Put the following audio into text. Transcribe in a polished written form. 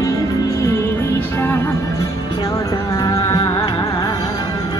上飘荡。